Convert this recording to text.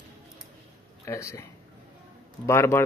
ऐसे बार बार।